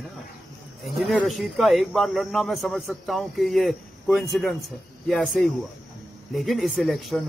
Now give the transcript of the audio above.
Engineer Rashid का एक बार लड़ना मैं समझ सकता हूं कि ये कोइंसिडेंस है, ये ऐसे ही हुआ, लेकिन इस इलेक्शन।